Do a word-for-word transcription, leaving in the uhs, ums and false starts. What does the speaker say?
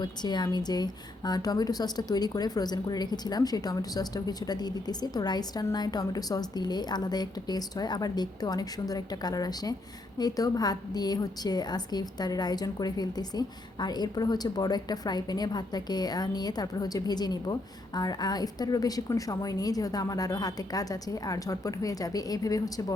হচ্ছে আমি যে টমেটো সসটা তৈরি করে ফ্রোজেন করে রেখেছিলাম, সেই টমেটো সসটাও কিছুটা দিয়ে দিতেছি। তো রাইস রান্নায় টমেটো সস দিলে আলাদা একটা টেস্ট হয়, আবার দেখতেও অনেক সুন্দর একটা কালার আসে। এই তো ভাত দিয়ে হচ্ছে আজকে ইফতারের আয়োজন করে ফেলতেছি। আর এরপরে হচ্ছে বড় একটা ফ্রাই প্যানে ভাতটাকে নিয়ে তারপরে হচ্ছে ভেজে নিব। আর ইফতারেরও বেশিক্ষণ সময় নেই, যেহেতু আমার আরও হাতে কাজ আছে আর ঝটপট হয়ে যাবে, এভাবে হচ্ছে।